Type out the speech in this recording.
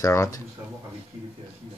Sainte.